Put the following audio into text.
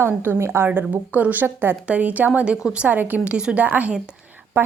तुम्ही order book करू शकतात. तर हिच्यामध्ये खूप साऱ्या किमतीसुद्धा आहेत.